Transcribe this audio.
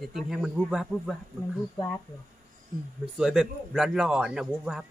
แต่ติงแฮงมันวูบวับวูบวับ มันวูบวาบเหรอ มันสวยแบบหลอนๆนะ วูบวับ